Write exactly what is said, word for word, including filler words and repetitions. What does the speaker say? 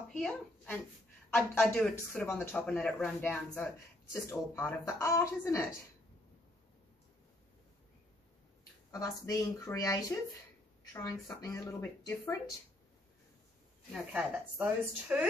Here, and I, I do it sort of on the top and let it run down, so it's just all part of the art, isn't it? Of us being creative, trying something a little bit different. Okay, that's those two.